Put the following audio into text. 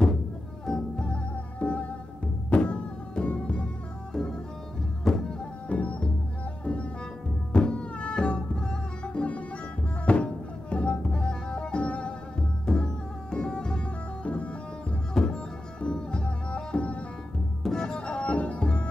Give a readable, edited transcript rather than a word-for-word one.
(no speech)